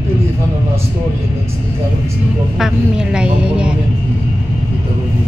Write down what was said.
ปั๊มมีอะไรเยอะแยะ